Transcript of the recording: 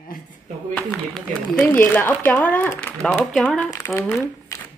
Đâu có biết tiếng Việt nó kêu. Tiếng Việt là ốc chó đó, đậu ốc chó đó. Ừ.